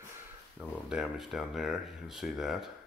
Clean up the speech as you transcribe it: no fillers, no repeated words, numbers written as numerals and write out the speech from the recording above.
A little damage down there, you can see that.